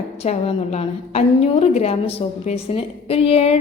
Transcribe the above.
ആവുക എന്നുള്ളതാണ്. 500 gram soap ബേസിന് ഒരു 7